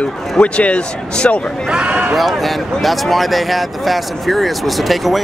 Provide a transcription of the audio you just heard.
Which is silver. Well, and that's why they had the Fast and Furious, was to take away